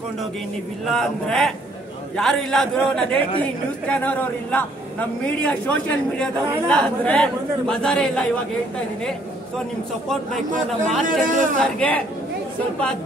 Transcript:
ಕೊಂಡೋಗಿ ನೀವಿಲ್ಲ ಅಂದ್ರೆ ಯಾರು ಇಲ್ಲ ಗುರು. ನಾನು ಹೇಳ್ತೀನಿ, ನ್ಯೂಸ್ ಚಾನಲ್ ಅವ್ರು ಇಲ್ಲ, ನಮ್ಮ ಮೀಡಿಯಾ ಸೋಷಿಯಲ್ ಮೀಡಿಯಾದವ್ರು ಇಲ್ಲ ಅಂದ್ರೆ ಬಜಾರೇ ಇಲ್ಲ. ಇವಾಗ ಹೇಳ್ತಾ ಇದೀನಿ. ಸೊ ನಿಮ್ ಸಪೋರ್ಟ್ ಬೇಕು ನಮ್ಮ ಆರ್ ಚಂದ್ರು ಸರ್ಗೆ ಸ್ವಲ್ಪ.